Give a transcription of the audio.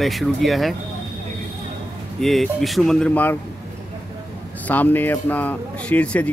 शुरू किया है। ये विष्णु मंदिर मार्ग, सामने अपना शेरसिया जी।